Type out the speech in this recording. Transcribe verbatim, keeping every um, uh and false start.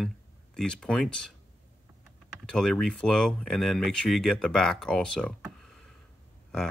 These points until they reflow, and then make sure you get the back also. Uh,